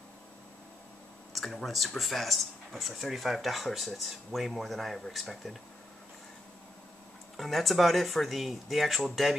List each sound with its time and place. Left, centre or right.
1.3 s speech: centre
7.3 s speech: centre